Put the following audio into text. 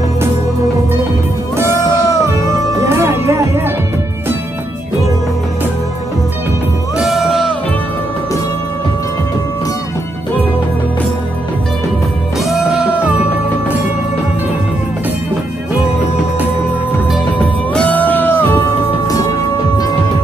Yeah.